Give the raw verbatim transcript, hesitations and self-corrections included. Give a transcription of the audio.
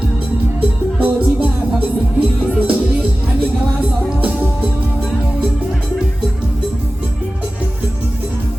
โตชิบะทำสิ่งที่ดีสู่ชีวิต อันนี้ก็ว่าสอง